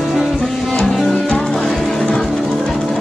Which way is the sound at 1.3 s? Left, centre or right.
Left.